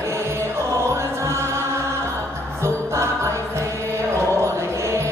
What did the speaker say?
โอละชา สุตตะไมเซโอละเย